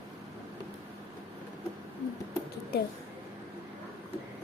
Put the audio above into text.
Kita.